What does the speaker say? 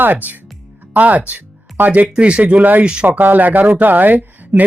আজ 31শে জুলাই সকাল 11টায়।